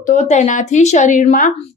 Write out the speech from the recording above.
તો તેનાથી શરીરમાં